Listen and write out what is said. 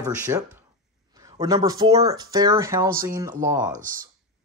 Survivorship. Or number 4, fair housing laws.